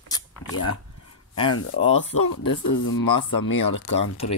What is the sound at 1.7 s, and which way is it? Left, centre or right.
Speech, centre.